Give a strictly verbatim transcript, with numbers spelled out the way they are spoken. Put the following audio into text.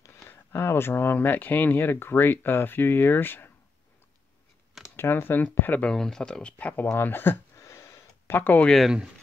I was wrong. Matt Cain, he had a great uh, few years. Jonathan Pettibone. Thought that was Papelbon. Paco again.